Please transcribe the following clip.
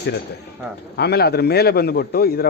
ಇರುತ್ತೆ. ಆಮೇಲೆ ಅದ್ರ ಮೇಲೆ ಬಂದ್ಬಿಟ್ಟು ಇದರ.